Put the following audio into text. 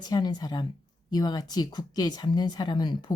하는 사람, 이와 같이 굳게 잡는 사람은.